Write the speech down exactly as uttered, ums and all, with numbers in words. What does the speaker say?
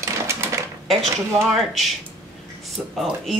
Extra large, so, oh,